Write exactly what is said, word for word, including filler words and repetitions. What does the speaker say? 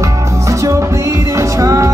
Sit your bleeding child.